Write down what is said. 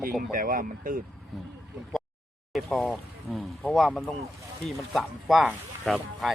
จริงแต่ว่ามันตื้น มันกว้างไม่พอ เพราะว่ามันต้องที่มันสระมันกว้าง ครับ ถ่าย